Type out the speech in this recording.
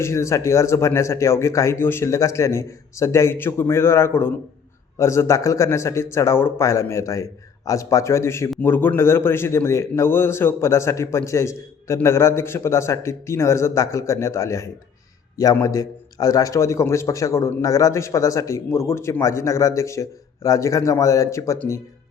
परिषदेसाठी अर्ज भरण्यासाठी अवघे काही दिवस शिल्लक असल्याने सध्या इच्छुक उमेदवाराकडून अर्ज दाखल करण्यासाठी चढाओढ पाहायला मिळत आहे. आज पाचव्या दिवशी मुरगुड नगर परिषदेमध्ये नगरसेवक पदासाठी 45 तर नगराध्यक्ष पदासाठी 3 अर्ज दाखल करण्यात आले आहेत. यामध्ये आज राष्ट्रवादी काँग्रेस पक्षाकडून नगराध्यक्ष पदासाठी मुरगुडचे माजी नगराध्यक्ष राजेखान जमादार यांची पत्नी.